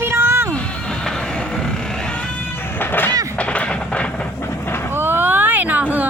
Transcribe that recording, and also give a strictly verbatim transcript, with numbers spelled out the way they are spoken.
พี่น้อง โอ้ยหนอเหือ